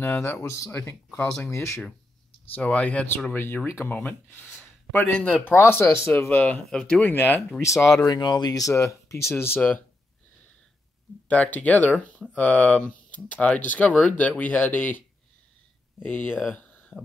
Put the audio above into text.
That was, I think, causing the issue. So I had sort of a eureka moment. But in the process of doing that, resoldering all these pieces back together, I discovered that we had a